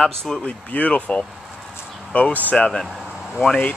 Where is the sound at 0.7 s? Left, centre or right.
Left.